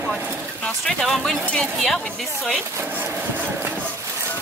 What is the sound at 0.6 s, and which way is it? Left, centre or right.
A woman's voice, centre.